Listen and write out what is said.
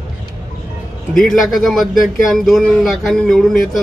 1.5 लाखाचा मताधिक्य आणि 2 लाखांनी निवडून येत.